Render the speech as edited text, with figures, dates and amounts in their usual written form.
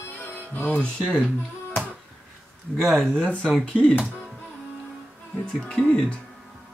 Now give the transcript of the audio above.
Oh shit. Guys, that's some kid. It's a kid.